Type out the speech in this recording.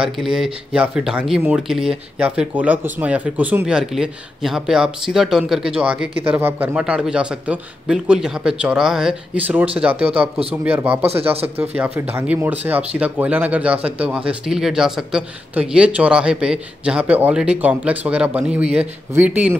के लिए या फिर ढांगी मोड़ के लिए या फिर कोला कुसमा या फिर कुसुम विहार के लिए, यहाँ पे आप सीधा टर्न करके जो आगे की तरफ आप कर्माटांड़ भी जा सकते हो। बिल्कुल यहाँ पे चौराहा है, इस रोड से जाते हो तो आप कुसुम विहार वापस से जा सकते हो या फिर ढांगी मोड़ से आप सीधा कोयला नगर जा सकते हो, वहाँ से स्टील गेट जा सकते हो। तो ये चौराहे पे जहाँ पे ऑलरेडी कॉम्प्लेक्स वगैरह बनी हुई है, VT।